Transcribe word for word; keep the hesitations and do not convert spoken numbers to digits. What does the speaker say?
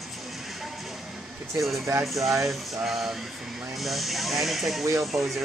Gets hit with a back drive um, from Lambda. Magnatech Wheel Poser.